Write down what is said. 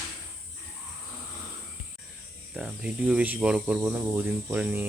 তা ভিডিও বেশি বড় করব না, বহুদিন পরে নিয়ে।